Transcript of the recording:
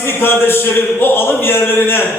Kardeşlerim o alım yerlerine.